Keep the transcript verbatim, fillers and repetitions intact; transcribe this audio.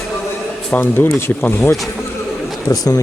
Пан Дуліч і пан Гоць, представники.